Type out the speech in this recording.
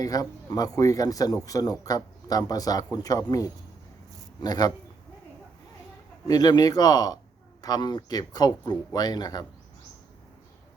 ครับ มาคุยกันสนุกสนุกครับ ตามภาษาคนชอบมีด นะครับ มีดเล่มนี้ก็ทำเก็บเข้ากรุไว้นะครับ